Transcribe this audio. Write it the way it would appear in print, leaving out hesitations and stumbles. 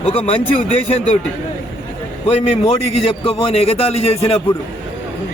ఒక మంచి ఉద్దేశంతో పోయి మీ మోడీకి చెప్పుకోపోని ఎగతాళి చేసినప్పుడు.